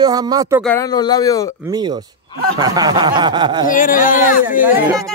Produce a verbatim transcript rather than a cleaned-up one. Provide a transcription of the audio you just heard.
Jamás tocarán los labios míos.